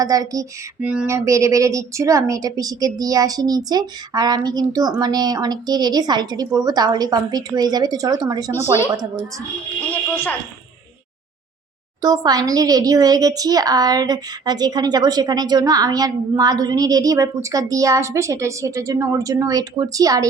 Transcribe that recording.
আর কি বেড়ে বেড়ে দিচ্ছিলো। আমি এটা পিসিকে দিয়ে আসি নিচে। আর আমি কিন্তু মানে অনেকটাই রেডি, শাড়ি টাড়ি পরবো তাহলেই কমপ্লিট হয়ে যাবে। তো চলো তোমাদের সঙ্গে পরে কথা বলছি। প্রসাদ। তো ফাইনালি রেডি হয়ে গেছি, আর যেখানে যাব সেখানের জন্য আমি আর মা দুজনেই রেডি। এবার পুচকা দিয়ে আসবে, সেটার জন্য ওর জন্য ওয়েট করছি। আর।